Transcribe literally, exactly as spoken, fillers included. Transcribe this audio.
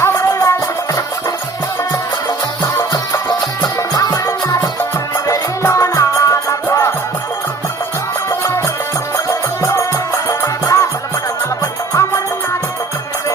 నలభై.